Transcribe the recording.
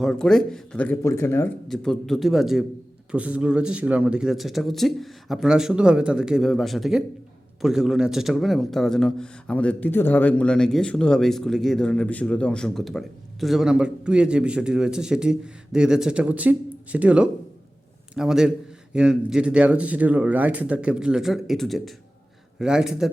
করে তাদেরকে পরীক্ষা নেওয়ার যে পদ্ধতি বা যে প্রসেসগুলো রয়েছে, সেগুলো আমরা দেখিয়ে দেওয়ার চেষ্টা করছি। আপনারা সুন্দরভাবে তাদেরকে এইভাবে বাসা থেকে পরীক্ষাগুলো নেওয়ার চেষ্টা করবেন এবং তারা যেন আমাদের তৃতীয় ধারাবাহিক মূল্যায়নে গিয়ে সুন্দরভাবে স্কুলে গিয়ে এই ধরনের বিষয়গুলোতে অংশগ্রহণ করতে পারে। তো যাব নাম্বার 2 এ যে বিষয়টি রয়েছে, সেটি দেখে দেওয়ার চেষ্টা করছি। সেটি হলো আমাদের এখানে যেটি দেওয়া রয়েছে, সেটি হলো "Write the capital letter A to Z." Write the